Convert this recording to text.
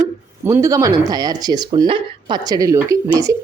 ముందుగా మనం తయారు చేసుకున్న పచ్చడిలోకి వేసి.